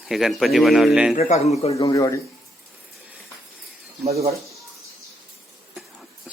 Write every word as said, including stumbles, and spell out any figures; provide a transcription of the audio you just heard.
हे गणपती बनवले. प्रकाश मुरकर, डोंगरेवाडी, बाजूकडे.